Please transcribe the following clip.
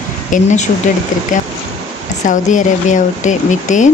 என்ன ஷூட் எடுத்திருக்கேன்? Saudi Arabia விட்டு.